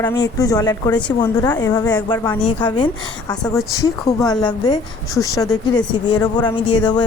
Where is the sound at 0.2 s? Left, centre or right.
Centre.